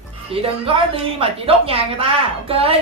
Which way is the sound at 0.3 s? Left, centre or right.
Centre.